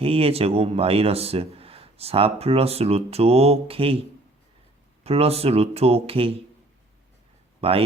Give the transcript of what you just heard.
K의 제곱 마이너스 4 플러스 루트 5 K 플러스 루트 5 K.